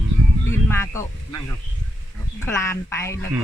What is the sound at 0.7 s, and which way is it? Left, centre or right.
Speech, centre.